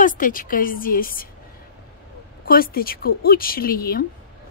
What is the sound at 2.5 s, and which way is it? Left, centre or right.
Speech, left.